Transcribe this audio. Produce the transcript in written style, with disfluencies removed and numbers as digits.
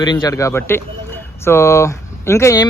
వివరించాడు కాబట్టి. సో ఇంకా ఏం